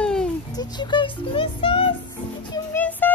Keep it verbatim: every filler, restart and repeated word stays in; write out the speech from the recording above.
Did you guys miss us? Did you miss us?